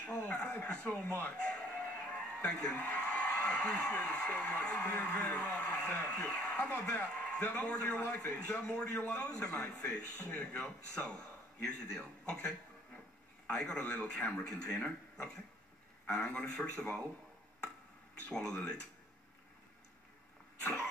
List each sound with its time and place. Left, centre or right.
0.0 s a man's voice: left
18.3 s a man's voice: centre